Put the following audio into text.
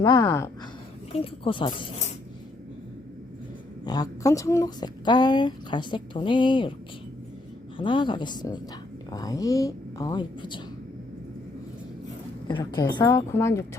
마지막 핑크 코사지. 약간 청록 색깔 갈색 톤에 이렇게 하나 가겠습니다. 이 아이 이쁘죠? 이렇게 해서 96,000.